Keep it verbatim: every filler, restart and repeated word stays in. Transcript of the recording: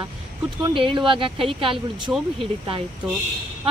ಕುತ್ಕೊಂಡು ಏಳುವಾಗ ಕೈ ಕಾಲುಗಳು ಜೋಮು ಹಿಡಿತಾ ಇತ್ತು.